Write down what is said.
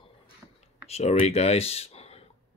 Sorry, guys.